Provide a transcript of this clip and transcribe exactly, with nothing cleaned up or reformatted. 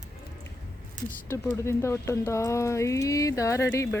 ಇಷ್ಟು ಬುಡದಿಂದ ಒಟ್ಟೊಂದು ಐದು ಆರು ಅಡಿ.